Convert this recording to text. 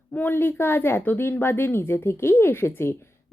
মল্লিকা আজ এতদিন বাদে নিজে থেকেই এসেছে।